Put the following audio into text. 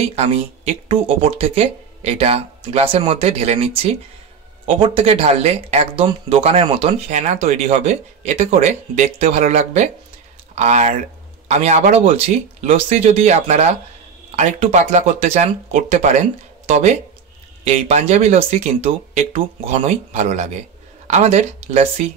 আমি একটু ওপর থেকে এটা গ্লাসের মধ্যে ঢেলে নিচ্ছি। ওপর থেকে ঢাললে একদম দোকানের মতন ফেনা তৈরি হবে, এতে করে দেখতে ভালো লাগবে। আর আমি আবারও বলছি, লস্যি যদি আপনারা আরেকটু পাতলা করতে চান করতে পারেন, তবে এই পাঞ্জাবি লস্যি কিন্তু একটু ঘনই ভালো লাগে। আমাদের লস্যি।